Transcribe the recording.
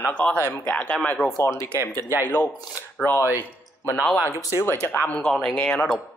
Nó có thêm cả cái microphone đi kèm trên dây luôn. Rồi mình nói qua một chút xíu về chất âm, con này nghe nó đục.